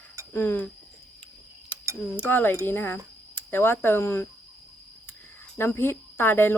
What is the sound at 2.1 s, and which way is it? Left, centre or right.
Speech, left.